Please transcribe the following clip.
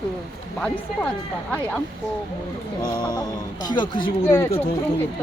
많이 쓰고 하니까 아이 안고 뭐 이렇게 하다 보니까. 키가 크시고 그러니까 더 네, 좀 그런 게.